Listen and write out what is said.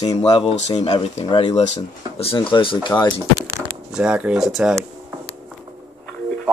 Same level, same everything. Ready? Listen. Listen closely, Kaiji. Zachary is a tag.